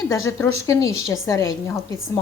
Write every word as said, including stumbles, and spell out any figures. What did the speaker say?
Навіть трошки нижче середнього підсмажу.